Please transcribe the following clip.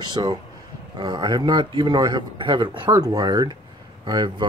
So I have not, even though I have it hardwired, I've